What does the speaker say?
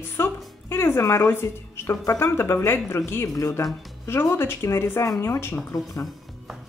Суп или заморозить, чтобы потом добавлять в другие блюда. Желудочки нарезаем не очень крупно.